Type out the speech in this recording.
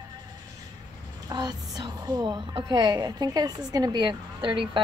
Oh, that's so cool. Okay, I think this is gonna be a 35.